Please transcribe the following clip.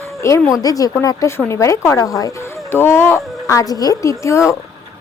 এর মধ্যে যে কোনো একটা শনিবারে করা হয়। তো আজকে তৃতীয়।